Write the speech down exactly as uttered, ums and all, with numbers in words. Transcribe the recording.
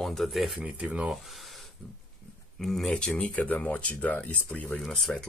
Onda definitivno neće nikada moći da isplivaju na svetlo.